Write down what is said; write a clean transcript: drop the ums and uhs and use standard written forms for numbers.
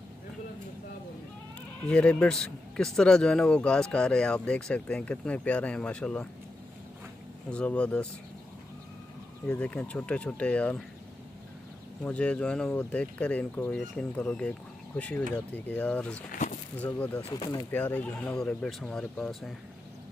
ये रैबिट्स किस तरह जो है ना वो घास खा रहे हैं, आप देख सकते हैं कितने प्यारे हैं माशाल्लाह, ज़बरदस्त। ये देखें छोटे छोटे यार, मुझे जो है ना वो देख कर इनको यकीन करोगे खुशी हो जाती है कि यार ज़बरदस्त इतने प्यारे जो है ना वो रैबिट्स हमारे पास हैं।